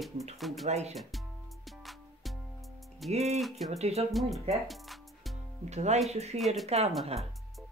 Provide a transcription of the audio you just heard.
Ik moet goed wijzen. Jeetje, wat is dat moeilijk, hè? Om te wijzen via de camera.